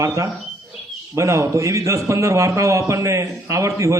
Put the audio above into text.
વાર્તા બનાવો. તો એવી 10-15 વાર્તાઓ આપણને આવડતી હોય.